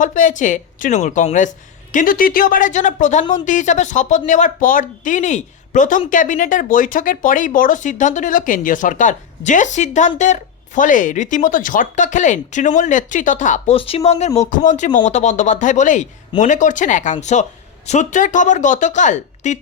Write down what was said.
পেয়েছে তৃণমূল কংগ্রেস। কিন্তু তৃতীয়বারের জন্য প্রধানমন্ত্রী হিসাবে শপথ নেওয়ার পর দিনই প্রথম ক্যাবিনেটের বৈঠকের পরেই বড় সিদ্ধান্ত নিল কেন্দ্রীয় সরকার। যে সিদ্ধান্তের ফলে রীতিমতো ঝটকা খেলেন তৃণমূল নেত্রী তথা পশ্চিমবঙ্গের মুখ্যমন্ত্রী মমতা বন্দ্যোপাধ্যায় বলেই মনে করছেন একাংশ। সূত্রের খবর, গতকাল।